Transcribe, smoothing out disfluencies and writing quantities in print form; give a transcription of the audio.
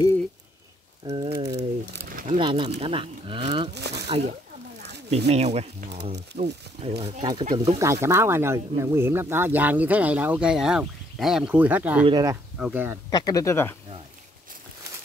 Ơi, cắm ra nằm cắm ra. Đó. Ai vậy? Bị mèo kìa. Cái chùm cúng cay chả máu anh ơi, nguy hiểm lắm đó, vàng như thế này là ok rồi không? Để em khui hết ra. Khui ra ra. Ok anh. Cắt cái đít ra. Rồi.